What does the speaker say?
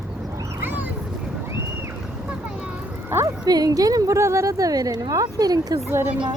Aferin, gelin buralara da verelim. Aferin kızlarıma.